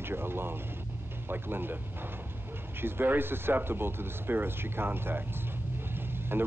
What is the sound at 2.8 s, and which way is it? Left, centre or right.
Speech, right.